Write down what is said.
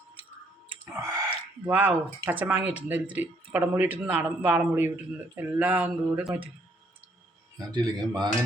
വാവ്, പച്ചമാങ്ങ ഇട്ടിട്ടുണ്ട്, ഇത്തിരി കുടംപുളി ഇട്ടിട്ടുണ്ട്, നാടൻ വാളംപുളി ഇട്ടിട്ടുണ്ട്, എല്ലാം കൂടെ മാറ്റി. നാട്ടിലിങ്ങ മാങ്ങ.